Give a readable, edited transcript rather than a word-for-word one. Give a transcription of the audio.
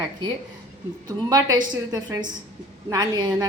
ಹಾಕಿ ತುಂಬ ಟೇಸ್ಟ್ ಇರುತ್ತೆ ಫ್ರೆಂಡ್ಸ್. ನಾನು.